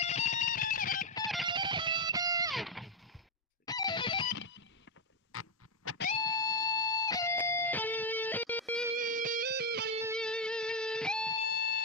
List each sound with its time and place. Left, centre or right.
0.0 s music: left
1.5 s music: centre
2.5 s guitar: centre
3.6 s music: centre
5.3 s music: left
6.2 s music: centre
8.9 s music: right
10.1 s music: centre
11.4 s fire alarm: left